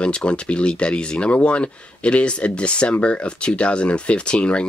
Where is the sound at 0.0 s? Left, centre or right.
Left.